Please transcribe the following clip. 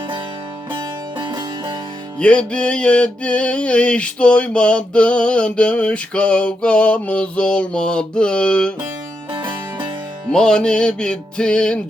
Yedi yedi hiç doymadı, dövüş kavgamız olmadı. Mani bittin.